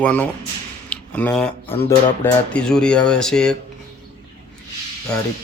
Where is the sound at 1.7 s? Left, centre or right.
Centre.